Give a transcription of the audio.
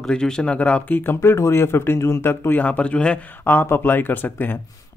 Graduation अगर आपकी complete हो रही है 15 जून तक तो यहाँ पर जो है आप अप्लाई कर सकते हैं।